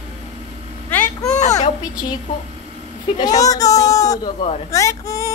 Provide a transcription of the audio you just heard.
Até o Pitico fica chamando Tencudo agora.